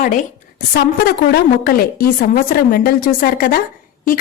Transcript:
సంపద కూడా మొక్కలే. ఈ సంవత్సరం ఎండలు చూశారు కదా. ఇక.